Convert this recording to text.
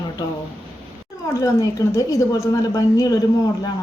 കേട്ടോ. മോഡൽ വന്നേക്കുന്നത് ഇതുപോലത്തെ നല്ല ഭംഗിയുള്ളൊരു മോഡലാണ്.